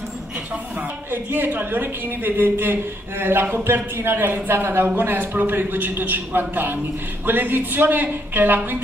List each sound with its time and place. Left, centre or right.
1.1 s speech: right